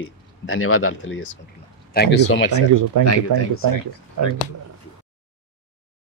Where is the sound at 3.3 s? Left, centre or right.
Right.